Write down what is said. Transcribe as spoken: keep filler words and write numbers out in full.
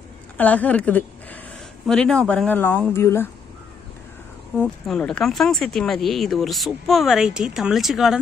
அழகாக இருக்குது. மொரினா பாருங்க லாங் வியூவில். உங்களோட கம்ஃபங் சிட்டி மாதிரியே இது ஒரு சூப்பர் வெரைட்டி தமிழச்சி கார்டன்.